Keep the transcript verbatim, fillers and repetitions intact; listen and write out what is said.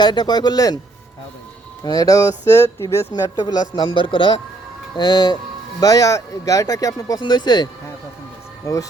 গাড়িটা ক্রয় করলেন? হ্যাঁ, এটা হচ্ছে TVS metro plus number করা। এ, ভাই, আ- গাড়িটা কি আপনার পছন্দ হয়েছে? হ্যাঁ, পছন্দ হয়েছে। অবশ্যই।